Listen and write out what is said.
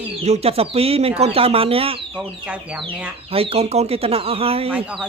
អាយុ72មានកូនចៅប៉ុន្មាននាក់? កូនចៅ5នាក់។ ហើយកូនគេទៅណាអស់ហើយ? អស់ហើយ។